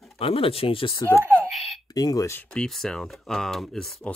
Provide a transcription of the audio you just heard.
I'm going to change this to the English beep sound is also.